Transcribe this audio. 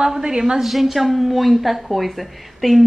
Lavanderia, mas, gente, é muita coisa. Tem